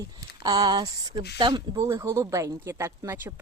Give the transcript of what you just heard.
А там були голубенькі, так, наче.